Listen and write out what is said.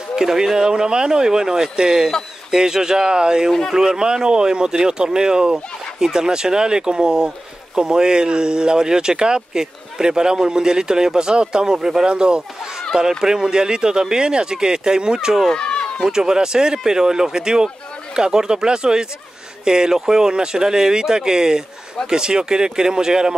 Que nos viene a dar una mano y bueno, ellos ya es un club hermano, hemos tenido torneos internacionales como la Bariloche Cup, que preparamos el mundialito el año pasado, estamos preparando para el pre-mundialito también, así que hay mucho, mucho por hacer, pero el objetivo a corto plazo es los Juegos Nacionales de Evita, que si Dios quiere queremos llegar a